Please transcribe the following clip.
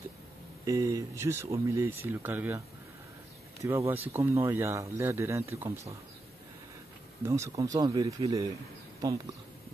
Et juste au milieu ici, le carburant. Tu vas voir, c'est comme non, il y a l'air de un truc comme ça. Donc c'est comme ça on vérifie les pompes.